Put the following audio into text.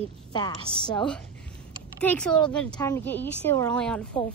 Fast, so it takes a little bit of time to get used to. We're only on full.